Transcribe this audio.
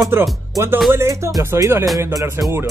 Monstruo, ¿cuánto duele esto? Los oídos le deben doler seguro.